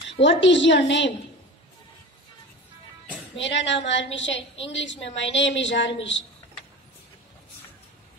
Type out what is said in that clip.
What is your name? मेरा नाम हार्मिश है। इंग्लिश में my name is Harmish.